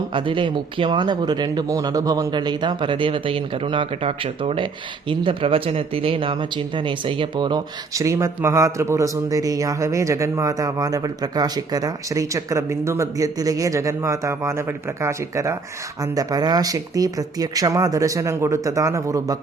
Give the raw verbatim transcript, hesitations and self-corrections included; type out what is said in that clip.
அதிலே முக்கியமான ஒரு ரெண்டு மூணு அனுபவங்களை தான் பரதேவதையின் கருணா கட்டாட்சத்தோட இந்த பிரவச்சனத்திலே நாம சிந்தனை செய்ய போகிறோம். ஸ்ரீமத் மகா திரிபுர சுந்தரியாகவே ஜெகன்மாதாவானவள் பிரகாசிக்கிறா. ஸ்ரீசக்கர பிந்து மத்தியத்திலேயே ஜெகன்மாதாவானவள் பிரகாசிக்கிறா. அந்த பராசக்தி பிரத்யக்ஷமா தரிசனம் கொடுத்ததான ஒரு பக்த.